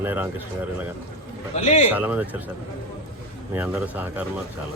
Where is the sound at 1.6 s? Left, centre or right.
Left.